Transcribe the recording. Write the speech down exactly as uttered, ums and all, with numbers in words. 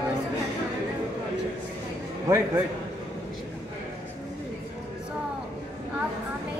Go ahead, go ahead. So our, our main.